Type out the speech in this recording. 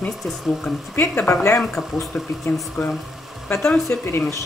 Вместе с луком. Теперь добавляем капусту пекинскую. Потом все перемешаем.